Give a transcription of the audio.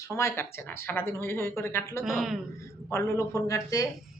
সময় কাটছে না, সারাদিন হই হই করে কাটলো তো। কল্লোলও ফোন ঘাটছে।